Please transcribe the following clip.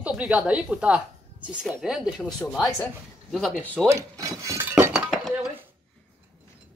Muito obrigado aí por estar se inscrevendo, deixando o seu like, né? Deus abençoe. Valeu, hein?